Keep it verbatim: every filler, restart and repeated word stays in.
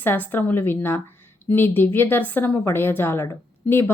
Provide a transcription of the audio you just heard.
శాస్త్రములు విన్నా నీ దివ్య దర్శనము పడయజాలడు. నీ.